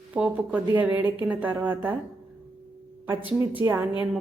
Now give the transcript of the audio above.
పోపు కొద్దిగా వేడెక్కిన తర్వాత పచ్చిమిర్చి, ఆనియన్.